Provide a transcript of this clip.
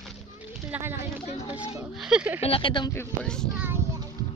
Laki-laki ng pimples ko. Malaki daw pimples niya.